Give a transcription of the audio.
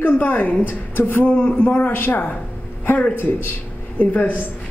Combined to form Morasha, heritage, in verse